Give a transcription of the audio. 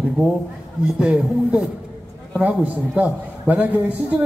그리고 이대, 홍대 하고 있으니까 만약에 시즌.